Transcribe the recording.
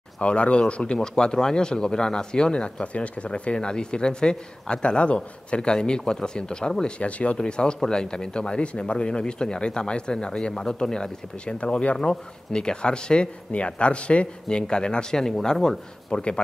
A lo largo de los últimos 4 años, el Gobierno de la Nación, en actuaciones que se refieren a Adif y Renfe, ha talado cerca de 1.400 árboles y han sido autorizados por el Ayuntamiento de Madrid. Sin embargo, yo no he visto ni a Rita Maestre, ni a Reyes Maroto, ni a la vicepresidenta del Gobierno, ni quejarse, ni atarse, ni encadenarse a ningún árbol, porque para